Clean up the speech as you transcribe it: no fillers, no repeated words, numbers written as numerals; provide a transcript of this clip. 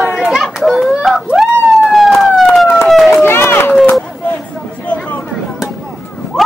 Good job, Coop! Good job!